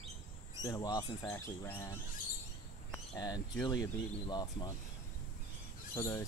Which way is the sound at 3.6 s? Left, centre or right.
Centre.